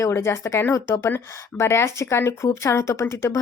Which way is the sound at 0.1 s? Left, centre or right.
Left.